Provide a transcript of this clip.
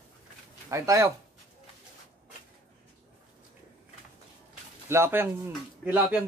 Kain tayo. Tilapia ang.